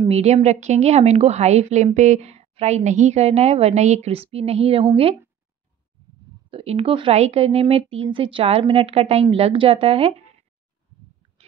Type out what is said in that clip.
Medium रखेंगे, हम इनको हाई फ्लेम पे फ्राई नहीं करना है वरना ये क्रिस्पी नहीं रहेंगे। तो इनको फ्राई करने में 3 से 4 मिनट का टाइम लग जाता है।